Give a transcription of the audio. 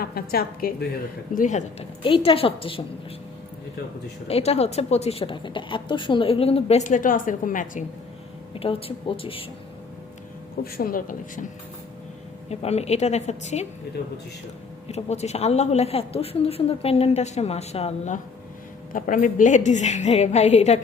আপনার চাঁদকে। 2000 টাকা। 2000 টাকা। এইটা সবচেয়ে সুন্দর। এটা 2500 টাকা। এটা হচ্ছে 2500 টাকা। এটা এত সুন্দর, এগুলো কিন্তু ব্রেসলেটও আছে এরকম ম্যাচিং। এটা হচ্ছে 2500, খুব সুন্দর কালেকশন। এরপর আমি এটা দেখাচ্ছি। এটাও 2500। এটা 2500। আল্লাহ লেখা, এত সুন্দর সুন্দর পেন্ডেন্ট আসছে, মাশাআল্লাহ। তারপর আমি ব্লেড ডিজাইন দেখে ভাই এটা।